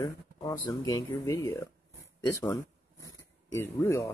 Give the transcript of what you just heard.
Awesome Ganker video. This one is really awesome.